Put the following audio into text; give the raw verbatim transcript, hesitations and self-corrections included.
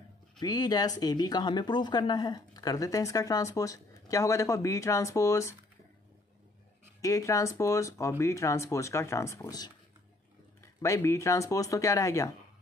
B dash A B का हमें prove करना है, कर देते हैं इसका ट्रांसपोज। क्या होगा देखो, B transpose A transpose और बी ट्रांसपोज का ट्रांसपोज। भाई बी ट्रांसपोज तो क्या रह गया?